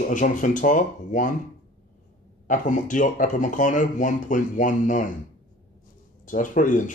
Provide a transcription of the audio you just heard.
Jonathan Tah, 1. Upamecano, 1.19. So that's pretty interesting.